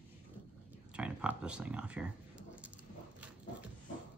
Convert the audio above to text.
Trying to pop this thing off here.